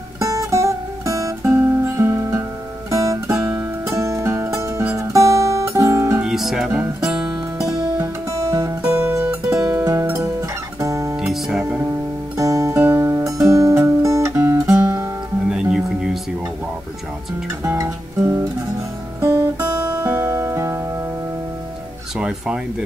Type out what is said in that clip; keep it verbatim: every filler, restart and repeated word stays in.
E seven, D seven, and then you can use the old Robert Johnson turnaround. So I find that